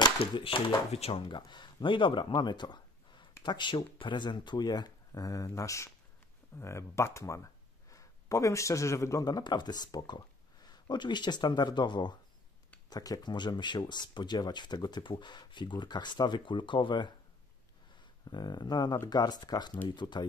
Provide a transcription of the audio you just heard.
Kiedy się je wyciąga. No i dobra, mamy to. Tak się prezentuje nasz Batman. Powiem szczerze, że wygląda naprawdę spoko. Oczywiście standardowo, tak jak możemy się spodziewać w tego typu figurkach, stawy kulkowe na nadgarstkach, no i tutaj.